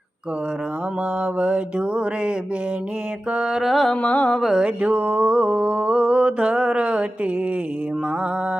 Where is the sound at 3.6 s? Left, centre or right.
Centre.